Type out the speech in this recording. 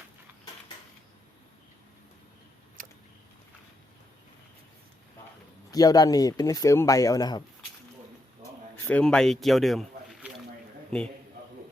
เกลียวด้านนี้เป็นเสริมใบเอานะครับ เสริมใบเกลียวเดิม นี่